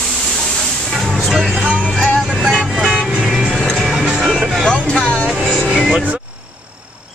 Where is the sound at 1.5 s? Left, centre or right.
Centre.